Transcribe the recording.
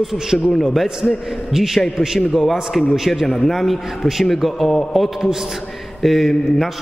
Sposób szczególny obecny. Dzisiaj prosimy Go o łaskę miłosierdzia nad nami, prosimy Go o odpust.